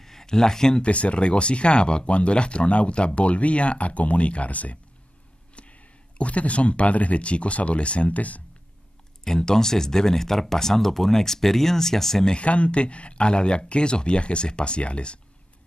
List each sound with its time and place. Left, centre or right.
0.0 s speech: centre
0.8 s speech: left
9.2 s speech: centre
12.3 s speech: left